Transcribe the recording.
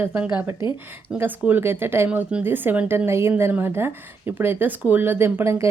చేస్తాం కాబట్టి ఇంకా స్కూల్కి అయితే టైం అవుతుంది. 7:10 అయ్యిందనమాట. ఇప్పుడైతే స్కూల్లో దింపడానికి.